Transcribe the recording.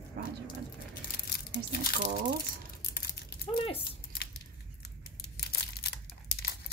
Roger, Roger. There's that gold. Oh, nice.